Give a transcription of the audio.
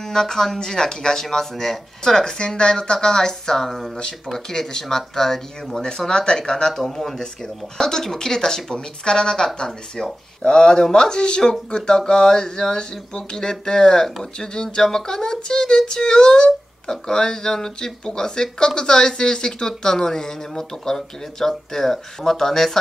な感じな気がしますね。おそらく先代の高橋さんの尻尾が切れてしまった理由もね、そのあたりかなと思うんですけども、あの時も切れた尻尾見つからなかったんですよ。あー、でもマジショック。高橋ちゃん尻尾切れて、ご主人ちゃま悲しいでちゅよ。高橋ちゃんの尻尾がせっかく再生してきとったのに、根元から切れちゃって。またね、